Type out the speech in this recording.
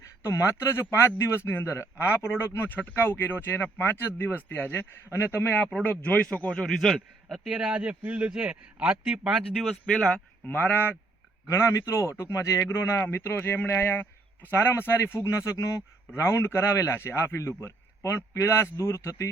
તો માત્ર જ 5 દિવસની અંદર આ પ્રોડક્ટનો છંટકાવ કર્યો છે, એના 5 જ દિવસ થયા છે અને તમે આ પ્રોડક્ટ જોઈ શકો છો રિઝલ્ટ. અત્યારે આ જે ફિલ્ડ છે, આજથી 5 દિવસ પહેલાં મારા ઘણા મિત્રો, ટૂંકમાં જે એગ્રોના મિત્રો છે, એમણે અહીંયા સારામાં સારી ફૂગનાશકનો રાઉન્ડ કરાવેલા છે આ ફિલ્ડ ઉપર, પણ પીળાશ દૂર થતી.